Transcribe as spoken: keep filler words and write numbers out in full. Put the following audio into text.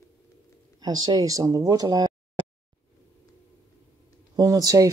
A C is dan de wortel uit honderdzeven.